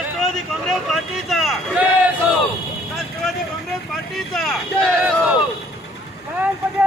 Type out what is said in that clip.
राष्ट्रवादी काँग्रेस पार्टीचा, राष्ट्रवादी काँग्रेस पार्टीचा.